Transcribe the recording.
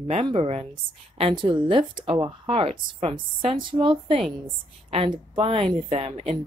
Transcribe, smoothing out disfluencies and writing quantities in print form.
Remembrance and to lift our hearts from sensual things and bind them in